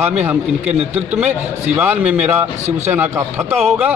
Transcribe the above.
में हम इनके नेतृत्व में सिवान में मेरा शिवसेना का फतह होगा।